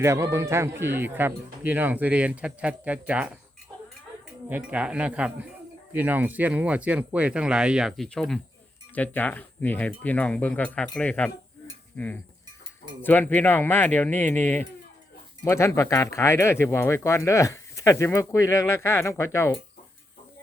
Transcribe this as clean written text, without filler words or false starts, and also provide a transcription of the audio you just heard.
แล้วมาเบิ่งทางพี่ครับ พี่น้องสิเรียนชัดๆจะจะจะนะครับ พี่น้องเสี้ยนงัวเสี้ยนคุ้ยทั้งหลายอยากที่ชม จะจะนี่ให้พี่น้องเบิ่งคักๆเลยครับ ส่วนพี่น้องมาเดี๋ยวนี้นี่ บ่ท่านประกาศขายเด้อสิบอกไว้ก่อนเด้อ ถ้าสิมาคุยเรื่องราคาน้ำเขาเจ้า